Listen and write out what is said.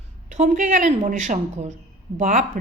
থমকে গেলেন মণিশঙ্কর। বাপ।